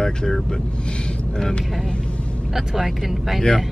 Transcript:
Back there, but okay, that's why I couldn't find it.